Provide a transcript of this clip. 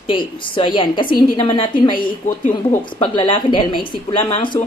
Tape. So, ayan. Kasi hindi naman natin maiikot yung buhok sa paglalaki dahil maiksi po lamang. So,